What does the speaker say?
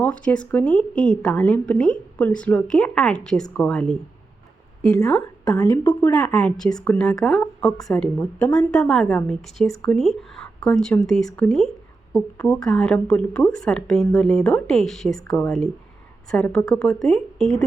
Of చేసుకుని ఈ తాలింపుని పులుసులోకి add చేసుకోవాలి. ఇలా తాలింపు కూడా యాడ్ చేసుకున్నాక ఒకసారి మొత్తం అంతా బాగా మిక్స్ చేసుకుని కొంచెం తీసుకుని ఉప్పు, కారం, పులుపు సరిపోయిందో లేదో టేస్ట్ చేసుకోవాలి. సరిపోకపోతే ఏది.